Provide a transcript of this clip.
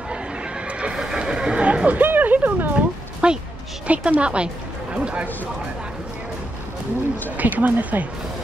I don't know. Wait, take them that way. I would actually try. Okay, come on this way.